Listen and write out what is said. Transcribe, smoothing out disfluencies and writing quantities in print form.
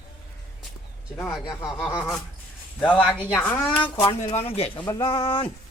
કેટલા વાગ્યા? હા, 10 વાગી ગયા. હા, ખોણ મેલવાનું ભેટો બદલન.